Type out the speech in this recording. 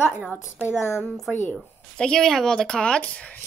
And I'll display them for you. So here we have all the cards.